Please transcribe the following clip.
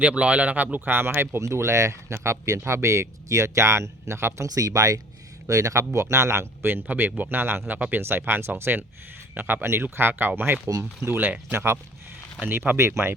เรียบร้อยแล้วนะครับ ลูกค้ามาให้ผมดูแลนะครับ เปลี่ยนผ้าเบรกเกียร์จานนะครับ ทั้ง 4 ใบ เลยนะครับ บวกหน้าหลังเปลี่ยนผ้าเบรกบวกหน้าหลังแล้วก็เปลี่ยนสายพาน 2 เส้น นะครับ อันนี้ลูกค้าเก่ามาให้ผมดูแลนะครับ อันนี้ผ้าเบรกใหม่